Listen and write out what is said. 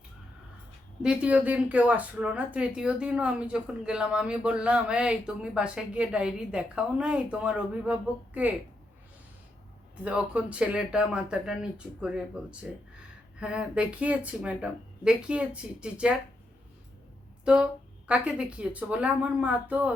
দ্বিতীয় দিন কেউ আসলো না। তৃতীয় দিনও আমি যখন গেলাম, আমি বললাম, এই তুমি বাসায় গিয়ে ডায়েরি দেখাও নাই তোমার অভিভাবককে? তখন ছেলেটা মাথাটা নিচু করে বলছে, হ্যাঁ দেখিয়েছি ম্যাডাম, দেখিয়েছি টিচার। তো কাকে দেখিয়েছো? বলে আমার মা তো।